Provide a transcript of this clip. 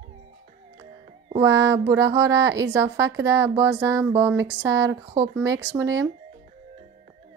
و بوره ها را اضافه کده بازم با میکسر خوب میکس مونیم.